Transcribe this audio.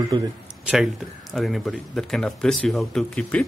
To the child or anybody, that kind of place you have to keep it.